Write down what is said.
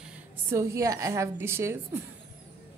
So here I have dishes.